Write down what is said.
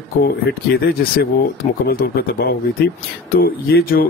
को हिट किए थे, जिससे वो मुकम्मल तौर पर तबाह हो गई थी। तो ये जो